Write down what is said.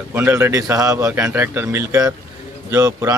कोंडल रेड्डी साहब और कॉन्ट्रैक्टर मिलकर जो पुराना।